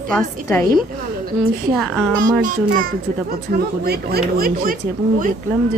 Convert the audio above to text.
First time সে আমার জন্য একটা জুতা পছন্দ করে নিয়ে এসেছে এবং দেখলাম যে।